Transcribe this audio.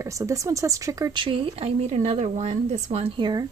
So this one says trick or treat. I made another one, this one here.